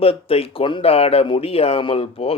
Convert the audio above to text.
இன்பத்தை கொண்டாட முடியாமல்.